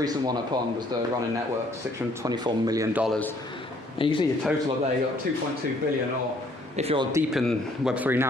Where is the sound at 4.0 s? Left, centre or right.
Centre.